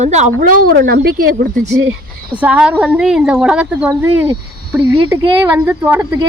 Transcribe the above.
வந்து அவ்வளோ ஒரு நம்பிக்கையை கொடுத்துச்சு. சார் வந்து இந்த உலகத்துக்கு வந்து இப்படி வீட்டுக்கே வந்து தோட்டத்துக்கே.